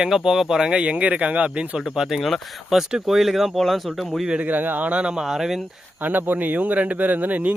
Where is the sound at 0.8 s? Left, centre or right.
Right.